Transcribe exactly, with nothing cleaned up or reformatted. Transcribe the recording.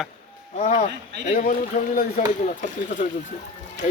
হ্যাঁ হ্যাঁ, এই যে মজবুত ছবি তুলে দিচ্ছে অনেকগুলো, ছত্রিশটা ছবি তুলছি।